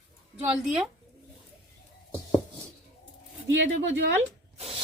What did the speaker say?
জল দিয়ে দিয়ে দেবো জল।